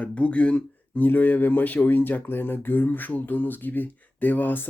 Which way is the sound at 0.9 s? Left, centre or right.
Left.